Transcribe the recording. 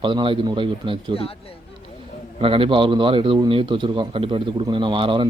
14,100 ரூபாய்க்கு விற்பனை ஆச்சு ஜோடி. ஆனால் கண்டிப்பாக அவருக்கு இந்த வாரம் எடுத்து கொடுக்க நியத்து வச்சிருக்கோம். கண்டிப்பாக எடுத்து கொடுக்கணும். ஏன்னா வாரம் வாரம்.